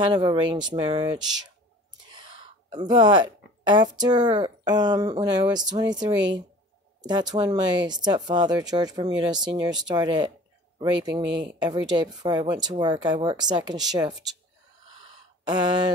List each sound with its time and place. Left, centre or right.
0.0 s speech: centre
2.0 s a sound: centre
4.0 s speech: centre
15.4 s speech: centre